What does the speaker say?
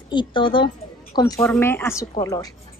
Y todo conforme a su color.